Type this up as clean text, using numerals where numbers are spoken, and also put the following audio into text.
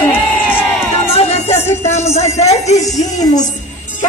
Então nós necessitamos, nós exigimos.